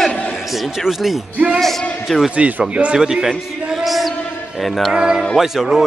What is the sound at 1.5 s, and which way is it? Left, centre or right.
Speech, centre.